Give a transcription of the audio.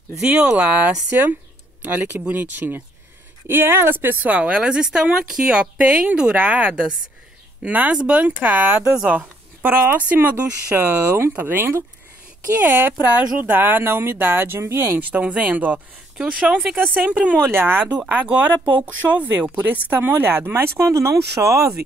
Violácea, olha que bonitinha. E elas, pessoal, elas estão aqui, ó, penduradas nas bancadas, ó, próxima do chão, tá vendo? Que é pra ajudar na umidade ambiente. Estão vendo, ó, que o chão fica sempre molhado, agora pouco choveu, por isso que tá molhado. Mas quando não chove,